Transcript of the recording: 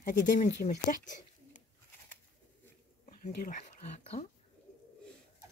هذه دائما تجي من التحت، نديرو حفره هكا.